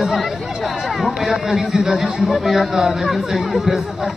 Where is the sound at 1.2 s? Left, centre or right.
Centre.